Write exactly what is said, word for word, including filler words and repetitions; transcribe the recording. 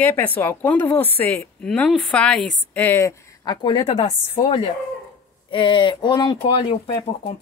Porque, pessoal, quando você não faz é, a colheita das folhas, é, ou não colhe o pé por completo,